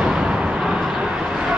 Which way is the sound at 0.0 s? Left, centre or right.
Centre.